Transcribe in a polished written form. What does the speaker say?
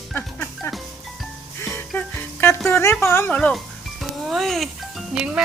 ขัดตูดให้พร้อมเหรอลูกโอ้ยหญิงแม่